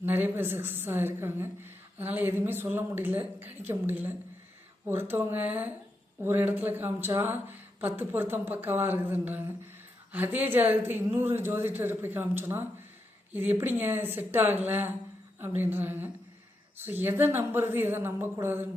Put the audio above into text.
நிறைய பேர் சக்ஸஸ் ஆகிருக்காங்க. அதனால் எதுவுமே சொல்ல முடியல, கணிக்க முடியல. ஒருத்தவங்க ஒரு இடத்துல காமிச்சா 10 பொருத்தம் பக்காவாக இருக்குதுன்றாங்க. அதே ஜாதகத்தை இன்னொரு ஜோதிடர் போய் காமிச்சோன்னா இது எப்படிங்க செட் ஆகலை அப்படின்றாங்க. ஸோ எதை நம்புறது எதை நம்பக்கூடாதுன்ற.